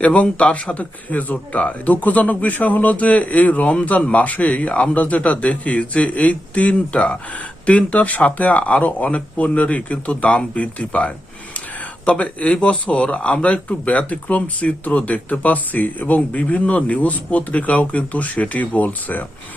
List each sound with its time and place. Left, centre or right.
0.0 s a man's voice: left